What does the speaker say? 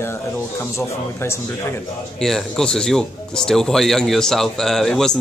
It all comes off and we play some good cricket. Yeah, of course, because you're still quite young yourself. It wasn't.